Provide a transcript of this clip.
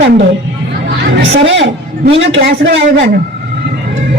అండి. సరే, నేను క్లాసుకు వెళ్తాను.